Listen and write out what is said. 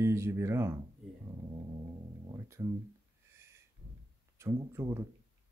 집이랑 예. 하여튼 전국적으로.